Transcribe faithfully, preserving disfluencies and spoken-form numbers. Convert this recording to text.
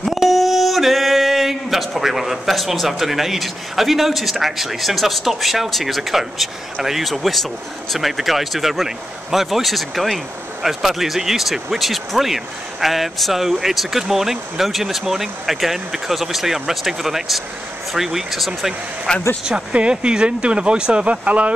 Morning! That's probably one of the best ones I've done in ages. Have you noticed, actually, since I've stopped shouting as a coach and I use a whistle to make the guys do their running, my voice isn't going as badly as it used to, which is brilliant. Uh, so it's a good morning, no gym this morning, again, because obviously I'm resting for the next three weeks or something. And this chap here, he's in doing a voiceover. Hello.